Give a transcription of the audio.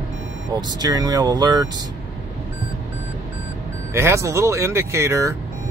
Old steering wheel alert. It has a little indicator.